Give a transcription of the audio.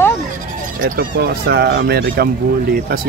Ito po sa American Bully. Tas